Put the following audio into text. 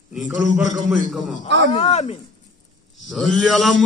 Nin kalo barikama in kama. Amin. Sɔli ala.